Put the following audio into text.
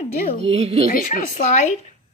Do? Are you trying to slide?